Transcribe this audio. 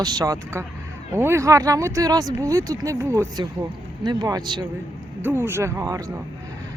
Лошадка. Ой, гарно. А ми той раз були, тут не було цього. Не бачили. Дуже гарно.